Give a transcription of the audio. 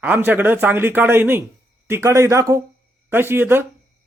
आमच्याकडं चांगली कढाई नाही, ती कढाई दाखव कशी येतं.